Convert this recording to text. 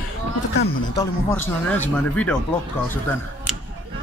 Mutta tämmönen, tää oli mun varsinainen ensimmäinen videoblokkaus, joten.